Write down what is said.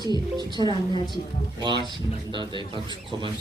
주차를 안내하지. 와, 신난다. 내가 주커만.